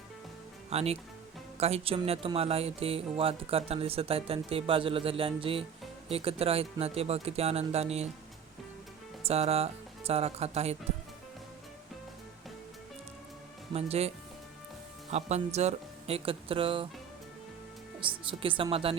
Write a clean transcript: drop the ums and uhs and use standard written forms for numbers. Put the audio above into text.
आणि काही चिमण्या तुम्हाला इथे वाद करताना दिसत आहेत आणि ते बाजूला झाले आणि जे एकत्र आहेत ना ते बघ किती आनंदाने चारा चारा खात आहेत. म्हणजे आपण जर एकत्र सुखी समाधानी.